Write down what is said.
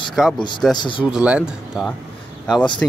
Os cabos dessas Woodland, tá? Elas têm